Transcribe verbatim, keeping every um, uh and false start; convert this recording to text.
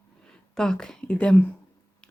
Так, ідемо.